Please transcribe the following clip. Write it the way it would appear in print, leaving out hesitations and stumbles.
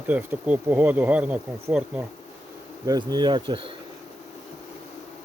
В таку погоду гарно, комфортно, без ніяких.